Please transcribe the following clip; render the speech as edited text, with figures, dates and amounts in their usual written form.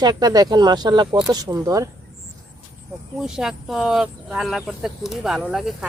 শাকটা দেখেন মাশাআল্লাহ কত সুন্দর। পুঁই শাক তো রান্না করতে খুবই ভালো লাগে।